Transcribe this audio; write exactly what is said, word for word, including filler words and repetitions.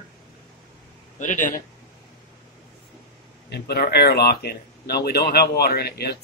Put it in it and put our airlock in it. No, we don't have water in it yet.